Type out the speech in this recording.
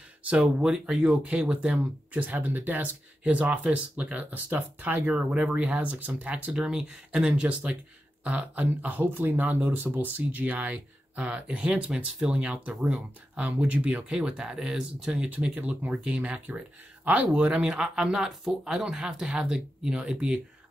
So what are you okay with them just having the desk, his office, like a stuffed tiger or whatever he has, like some taxidermy, and then just like a hopefully non-noticeable CGI enhancements filling out the room? Would you be okay with that, as to make it look more game accurate? I would. I mean, I'm not full. I don't have to have the, you know, it be.